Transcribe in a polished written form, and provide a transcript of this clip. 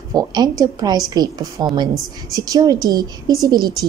for enterprise-grade performance, security, visibility,